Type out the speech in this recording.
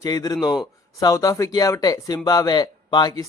ചെയ്തിരുന്നു. South ആഫ്രിക്കയാവട്ടെ Zimbabwe, Pakistan.